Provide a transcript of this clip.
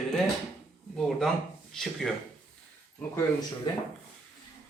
Buradan çıkıyor. Bunu koyalım şöyle.